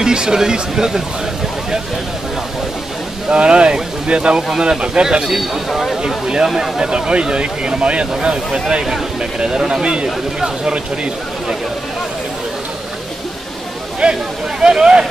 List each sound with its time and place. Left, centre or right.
0.0 s speech: centre
3.3 s speech: right
5.2 s a man's voice: centre
6.0 s speech: centre
6.9 s speech: right
14.0 s speech: centre